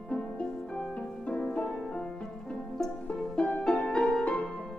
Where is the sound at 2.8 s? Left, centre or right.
Centre.